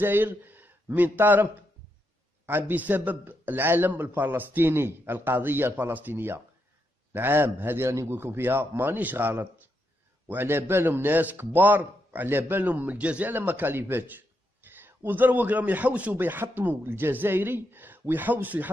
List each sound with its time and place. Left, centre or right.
0.0 s a man's voice: right
13.3 s a man's voice: right
16.2 s a man's voice: right